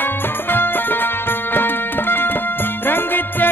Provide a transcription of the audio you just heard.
रंग।